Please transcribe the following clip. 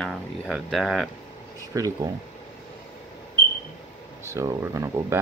Now you have that. It's pretty cool. So we're gonna go back.